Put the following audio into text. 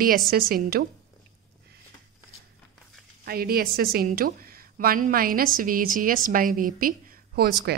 IDSS into 1 minus VGS by VP whole square.